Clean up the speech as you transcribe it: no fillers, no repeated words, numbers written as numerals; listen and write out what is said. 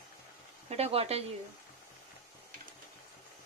এটা গোটা জিরে।